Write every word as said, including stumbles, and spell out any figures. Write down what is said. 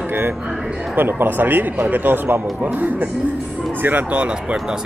Que, bueno, para salir y para que todos vamos, ¿no? Cierran todas las puertas.